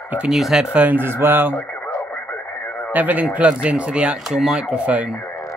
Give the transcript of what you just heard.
You can use headphones as well. Everything plugs into the actual microphone.